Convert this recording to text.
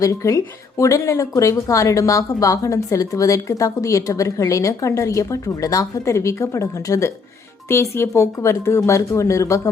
அவர்கள் உடல்நலக்குறைவு காரணமாக வாகனம் செலுத்துவதற்கு தகுதியற்றவர்கள் என கண்டறியப்பட்டுள்ளதாக தெரிவிக்கப்படுகின்றது. தேசிய போக்குவரத்து மருத்துவ நிர்வாகம்.